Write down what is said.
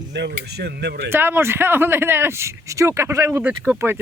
Ще не время. Там уже, щука вже удочку потягла.